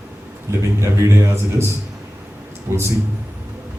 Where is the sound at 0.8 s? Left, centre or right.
Right.